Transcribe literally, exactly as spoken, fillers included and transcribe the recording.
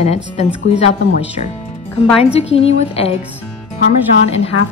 Minutes, then squeeze out the moisture. Combine zucchini with eggs, Parmesan, and half